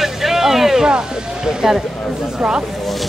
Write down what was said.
Oh, Roth. Got it. Is this Roth?